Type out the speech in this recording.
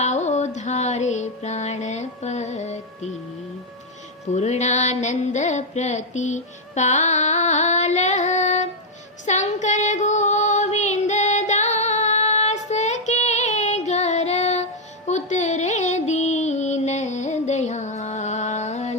ધારે પ્રાણપતિ, પૂર્ણાનંદ પ્રતિપાલ. શંકર ગોવિંદ દાસ કે ઘર ઉતરે દીન દયાલ.